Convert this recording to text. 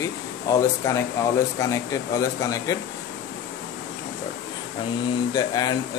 Always connected, always connected. And.